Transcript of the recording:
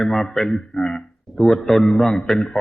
มาเป็น ตัวตนบ้างเป็น